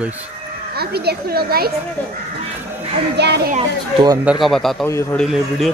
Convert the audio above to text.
आप ही देख लो गाइस, हम जा रहे हैं आज। तो अंदर का बताता हूँ, ये थोड़ी वीडियो।